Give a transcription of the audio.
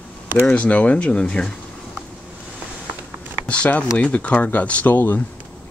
There is no engine in here. Sadly, the car got stolen.